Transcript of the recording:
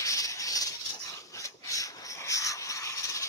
(no speech)